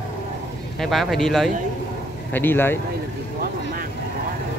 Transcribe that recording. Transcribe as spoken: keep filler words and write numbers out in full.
Hay bác phải đi lấy? Phải đi lấy.